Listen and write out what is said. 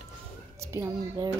It's becoming very